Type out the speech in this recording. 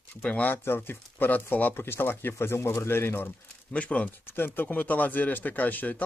Desculpem lá, tive que parar de falar porque estava aqui a fazer uma barulheira enorme. Mas pronto, portanto, como eu estava a dizer, esta caixa.